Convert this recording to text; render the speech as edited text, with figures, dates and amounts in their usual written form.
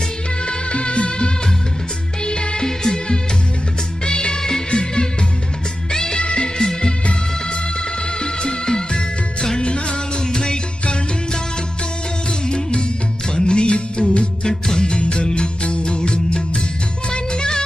கண்ணால் உன்னை கண்டால் போதும், பன்னீர் பூக்கள் பந்தல் போடும். மன்னா.